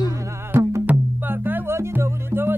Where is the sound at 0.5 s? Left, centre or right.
Right.